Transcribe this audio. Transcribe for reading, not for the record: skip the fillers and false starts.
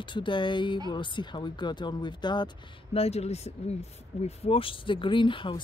Today. We'll see how we got on with that. Nigel is, we've washed the greenhouse.